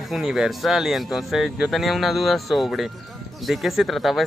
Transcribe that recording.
Universal, y entonces yo tenía una duda sobre de qué se trataba.